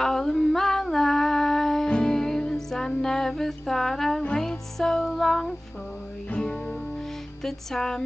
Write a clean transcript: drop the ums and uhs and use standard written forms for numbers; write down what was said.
All of my lives, I never thought I'd wait so long for you. The time.